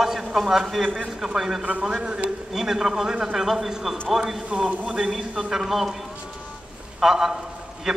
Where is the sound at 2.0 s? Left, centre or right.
Right.